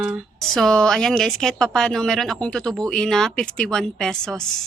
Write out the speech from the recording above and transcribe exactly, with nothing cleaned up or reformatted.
So, ayan guys, kahit papano, meron akong tutubuin na fifty-one pesos.